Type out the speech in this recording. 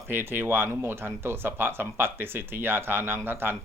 Sabbe devānumodantu sabbasampattisiddhiyā. Dānaṃ dadantu